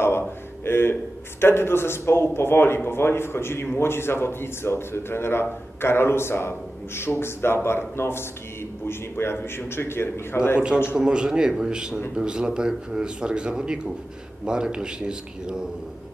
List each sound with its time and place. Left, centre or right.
0.7 s a sound: left
1.4 s speech: left
11.0 s a man's voice: centre